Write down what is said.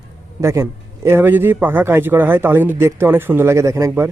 দেখেন এভাবে যদি পাখা কাঁচি করা হয় তাহলে কিন্তু দেখতে অনেক সুন্দর লাগে। দেখেন একবার।